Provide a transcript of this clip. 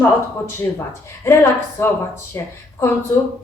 Odpoczywać, relaksować się. W końcu.